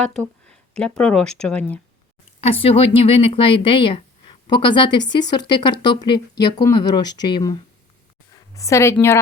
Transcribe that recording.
Для пророщування. А сьогодні виникла ідея показати всі сорти картоплі, яку ми вирощуємо.